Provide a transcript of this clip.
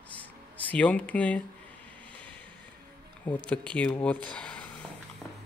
Съемкные. Вот такие вот.